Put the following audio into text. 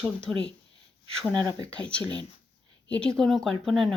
ধরে শোনার অপেক্ষায় ছিলেন। এটি কোনো কল্পনা নয়।